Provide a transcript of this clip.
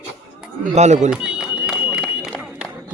ভালো গোল।